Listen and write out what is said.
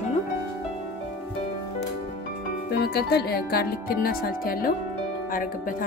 ነው። በመቀጠል garlic እና salt ያለው አረግበታለሁ።